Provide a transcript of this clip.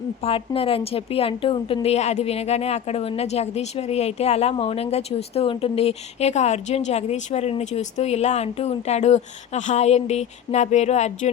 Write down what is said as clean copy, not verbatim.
Partner అని చెప్పి అంటూ ఉంటుంది. అది వినగానే అక్కడ ఉన్న జగదీశ్వరి అయితే అలా మౌనంగా చూస్తూ ఉంటుంది. ఇక అర్జున్ జగదీశ్వరిని చూస్తూ ఇలా అంటూ ఉంటాడు, హాయ్ అండి, నా పేరు అర్జున్.